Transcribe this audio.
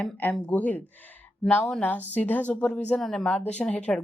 એમ. ગોહિલ નાઓના સીધા સુપરવિઝન અને માર્ગદર્શન હેઠળ.